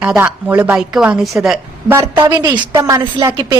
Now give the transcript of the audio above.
അതാ മോള് ബൈക്ക് വാങ്ങിച്ചത്. ഭർത്താവിന്റെ ഇഷ്ടം മനസ്സിലാക്കി.